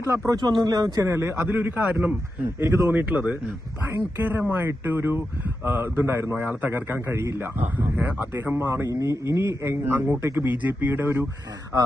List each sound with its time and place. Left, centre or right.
0.3 s speech: right
1.0 s a man's voice: right; by 2.1 s centre
2.6 s a man's voice: right
2.9 s speech: centre
6.7 s speech: right